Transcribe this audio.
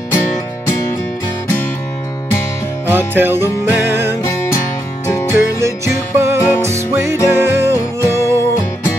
I'll tell the man to turn the jukebox way down low.